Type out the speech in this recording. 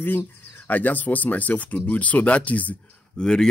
I just force myself to do it. So that is the